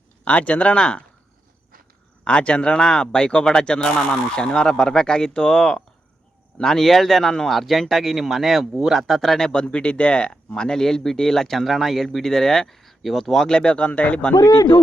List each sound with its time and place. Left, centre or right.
0.3 s speech: left
0.8 s speech: left
2.2 s speech: left
6.6 s speech: centre
9.5 s speech: left
10.5 s speech: centre
11.6 s speech: centre
12.0 s speech: centre
13.5 s speech: left